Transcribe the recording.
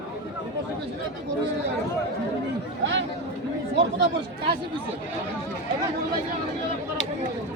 মোর কথা বলছি, কাশি পিছে।